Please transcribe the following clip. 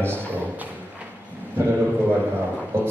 Miasto prerokovať na.